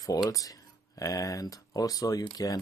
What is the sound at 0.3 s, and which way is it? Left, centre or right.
Speech, left.